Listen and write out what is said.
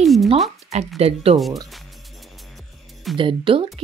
Knocked at the door. The door.